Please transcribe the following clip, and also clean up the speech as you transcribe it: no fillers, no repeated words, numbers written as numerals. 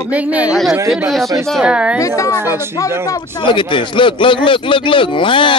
Big man, you look cute in your PCR. Look at this. Look, look, look, look, look. Lying.